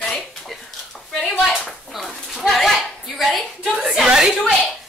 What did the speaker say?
Ready? Ready? What? Hold on. What? Ready? What? You ready? Jump the You ready? Do it.